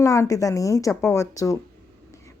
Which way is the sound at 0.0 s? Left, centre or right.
Left.